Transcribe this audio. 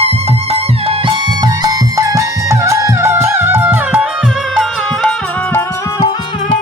(no speech)